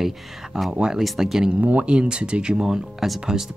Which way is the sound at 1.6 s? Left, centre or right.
Right.